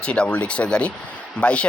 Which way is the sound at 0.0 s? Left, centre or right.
Centre.